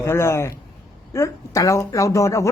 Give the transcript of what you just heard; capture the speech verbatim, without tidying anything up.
เขาเลย แล้วแต่เราเราโดนอาวุธ